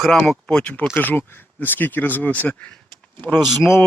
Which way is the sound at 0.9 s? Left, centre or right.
Left.